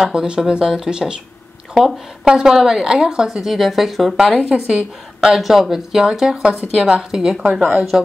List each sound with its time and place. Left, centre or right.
0.1 s speech: centre
2.2 s speech: centre